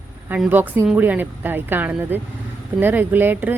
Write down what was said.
Unboxing കൂടിയാണ് ഈ കാണുന്നത്. പിന്നെ റെഗുലേറ്റർ.